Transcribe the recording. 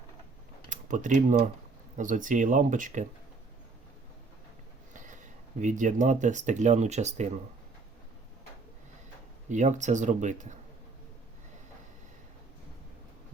Потрібно з оцієї лампочки від'єднати стекляну частину. Як це зробити?